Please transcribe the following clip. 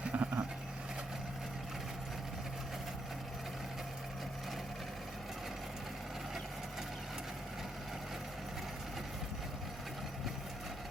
(no speech)